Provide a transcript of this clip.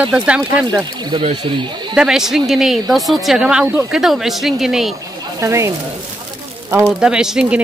ده عامل كام ده؟ ده ب 20. ده ب 20 جنيه. ده صوت يا جماعة وضوء كده وب 20 جنيه. تمام اهو ده ب 20 جنيه.